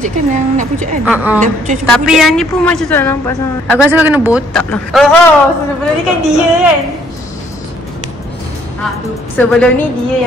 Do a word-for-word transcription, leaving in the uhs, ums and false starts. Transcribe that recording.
Kan yang nak pucuk kan? Uh-uh. Tapi yang ni pun macam tak nampak sangat. Aku rasa kau kena botak lah. Oh, oh sebelum ni kan dia kan? Ah, tu. Sebelum ni dia.